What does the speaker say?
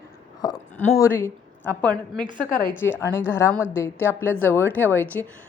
मोहरी आपण मिक्स करायची आणि घरामध्ये ती आपल्या जवळ ठेवायची.